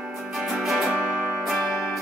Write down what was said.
(no speech)